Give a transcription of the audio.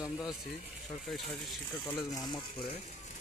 আমরা আছি সরকারি শারীরিক শিক্ষা কলেজ মোহাম্মদপুরে।